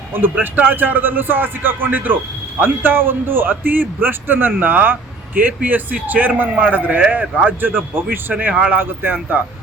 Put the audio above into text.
ಒಂದು ಭ್ರಷ್ಟಾಚಾರದಲ್ಲೂ ಸಹ ಸಿಕ್ಕಾಕೊಂಡಿದ್ರು. ಅಂತ ಒಂದು ಅತಿ ಭ್ರಷ್ಟನನ್ನ KPSC chairman ಮಾಡಿದ್ರೆ ರಾಜ್ಯದ ಭವಿಷ್ಯನೇ ಹಾಳಾಗುತ್ತೆ ಅಂತ.